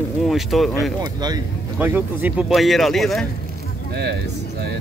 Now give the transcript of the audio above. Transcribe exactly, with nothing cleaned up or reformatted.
Um, um, um conjuntozinho pro banheiro ali, né? É, esses aí.